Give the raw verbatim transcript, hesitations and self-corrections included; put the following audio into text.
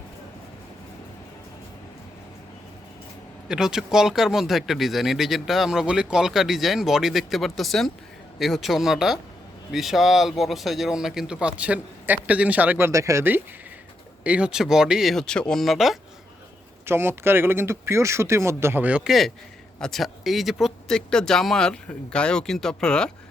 এটা হচ্ছে কলকার মধ্যে একটা ডিজাইন। এই ডিজাইনটা আমরা বলি কলকা ডিজাইন। বডি দেখতে পারতেছেন, এই হচ্ছে ওড়নাটা, বিশাল বড় সাইজের ওড়না কিন্তু পাচ্ছেন। একটা জিনিস আরেকবার দেখায় দিই, এই হচ্ছে বডি, এই হচ্ছে ওড়নাটা, চমৎকার। এগুলো কিন্তু পিওর সুতির মধ্যে হবে, ওকে। আচ্ছা, এই যে প্রত্যেকটা জামার গায়েও কিন্তু আপনারা